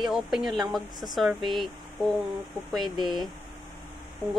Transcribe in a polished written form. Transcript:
I-open nyo lang, magsa-survey kung pwede. Kung